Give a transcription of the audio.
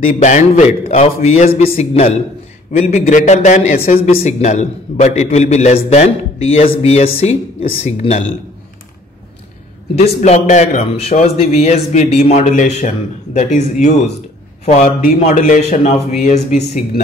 The bandwidth of VSB signal will be greater than SSB signal, but it will be less than DSBSC signal. This block diagram shows the VSB demodulation that is used for demodulation of VSB signal.